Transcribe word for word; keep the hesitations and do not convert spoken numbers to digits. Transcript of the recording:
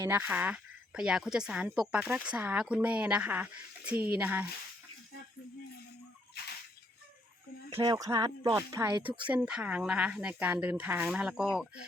นะคะพญาคชสารปกปักรักษาคุณแม่นะคะ ที่นะคะ แคล้วคลาดปลอดภัยทุกเส้นทางนะคะ ในการเดินทางนะคะแล้วก็